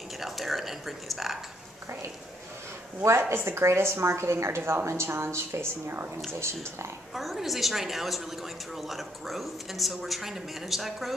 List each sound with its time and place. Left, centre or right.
0.2 s a sound: centre
3.0 s a woman's voice: right
6.3 s a woman's voice: right
7.2 s a woman's voice: centre